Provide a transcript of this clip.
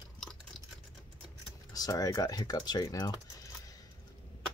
Sorry, I got hiccups right now.